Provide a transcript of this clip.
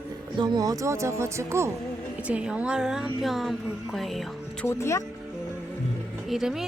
너무 어두워져가지고 이제 영화를 한 편 볼 거예요. 조디악? 이름이